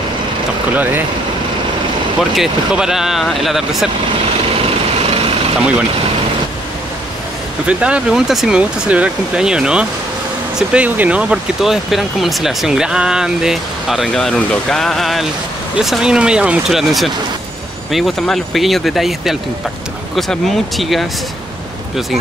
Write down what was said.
Estos colores, ¿eh? Porque despejó para el atardecer. Está muy bonito. Enfrentaba la pregunta si me gusta celebrar cumpleaños o no. Siempre digo que no, porque todos esperan como una celebración grande, arrancada en un local. Y eso a mí no me llama mucho la atención. Me gustan más los pequeños detalles de alto impacto. Cosas muy chicas, pero